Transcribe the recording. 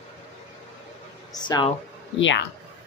So, yeah.